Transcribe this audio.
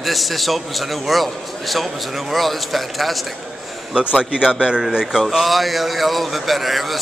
This opens a new world. This opens a new world. It's fantastic. Looks like you got better today, Coach. Oh, I got a little bit better. It was.